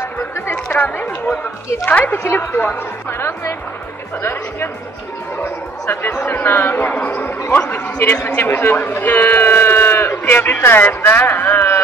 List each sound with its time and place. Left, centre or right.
0.7 s a woman's voice: left